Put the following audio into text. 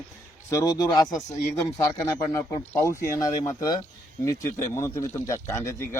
सर्वदूर असा एकदम सारखा नाही पडणार, पण पाऊस येणार आहे मात्र निश्चित आहे. म्हणून तुम्ही तुमच्या कांद्याची.